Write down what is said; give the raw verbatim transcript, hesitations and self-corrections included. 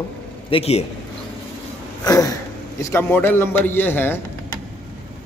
देखिए इसका model number ये है।